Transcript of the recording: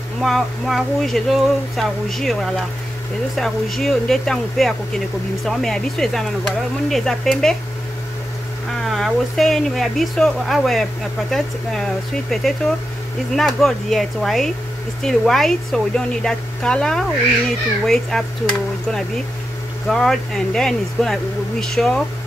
Mwa rouge ezosa rougir, voilà, ezosa rougir nde ntango mpe ya kokende kobimisa ngo. Mais ya biso eza nano, voilà, omoni nde eza Pembe. Ah, I was saying ya biso our potato, sweet potato is not gold yet, right? It's still white, so we don't need that color. We need to wait up to it's gonna be gold, and then it's gonna we sure.